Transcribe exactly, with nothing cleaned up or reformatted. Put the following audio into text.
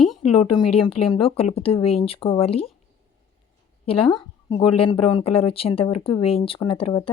లో to medium ఫ్లేమ్లో కలుపుతూ వేయించుకోవాలి. ఇలా golden brown colour వచ్చేంత వరకు వేయించుకున్న తర్వాత.